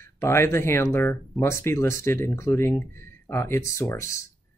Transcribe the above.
by the handler must be listed, including its source.